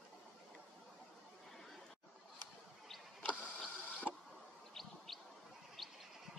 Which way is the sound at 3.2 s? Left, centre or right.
Left.